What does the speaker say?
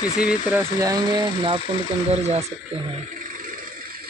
किसी भी तरह से जाएंगे नागकुंड के अंदर जा सकते हैं।